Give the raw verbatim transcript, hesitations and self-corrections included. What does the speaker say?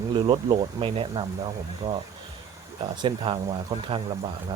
หรือรถโหลดไม่แนะนำนะครับผมก็ เอ่อเส้นทางมาค่อนข้างลำบากนะ